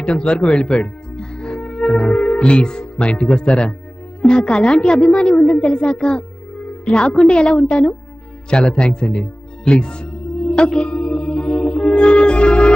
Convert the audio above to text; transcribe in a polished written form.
Items వరకు వెళ్ళిపోయాడు. Please మా ఇంటికి వస్తారా? నాకు అలాంటి అభిమాని ఉందని తెలిసాక రాకుండా ఎలా ఉంటాను? చాలా thanks అండి. ప్లీజ్. ఓకే.